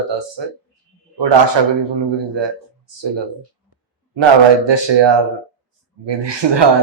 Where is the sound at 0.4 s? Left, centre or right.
Right.